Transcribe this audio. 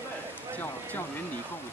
叫原理讲。